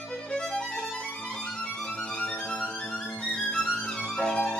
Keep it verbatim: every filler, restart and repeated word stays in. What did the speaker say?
(no speech)